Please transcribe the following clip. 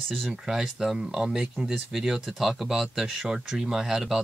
Sisters in Christ, I'm making this video to talk about the short dream I had about.